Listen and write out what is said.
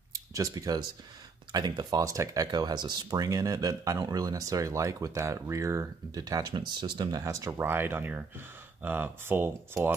Just because I think the Fostech Echo has a spring in it that I don't really necessarily like with that rear detachment system that has to ride on your full